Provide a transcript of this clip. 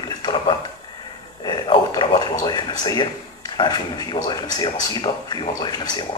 الاضطرابات أو اضطرابات الوظائف النفسية. إحنا عارفين ان في وظائف نفسية بسيطة، في وظائف نفسية.